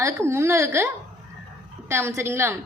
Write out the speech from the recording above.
அதுக்கு முன்னே இருக்க டேர்ம், சரிங்களா?